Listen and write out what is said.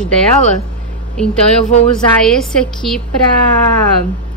Dela. Então eu vou usar esse aqui pra